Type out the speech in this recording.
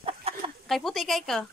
Kay puti kay ka.